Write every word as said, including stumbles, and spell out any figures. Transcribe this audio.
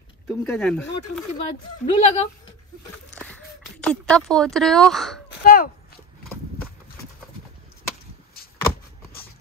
तुम क्या जाना? नोटों के बाद ब्लू लगाओ। कितना पोत रहे हो?